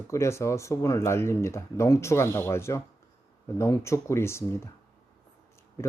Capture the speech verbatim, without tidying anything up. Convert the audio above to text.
끓여서 수분을 날립니다. 농축한다고 하죠. 농축꿀이 있습니다.